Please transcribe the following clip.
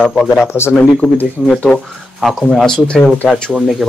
अगर आप हसन अली को भी देखेंगे तो आंखों में आंसू थे वो कैच छोड़ने के।